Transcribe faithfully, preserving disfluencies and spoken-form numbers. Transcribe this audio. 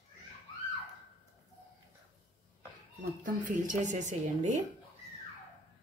మొత్తం ఫిల్ చేసేసేయండి.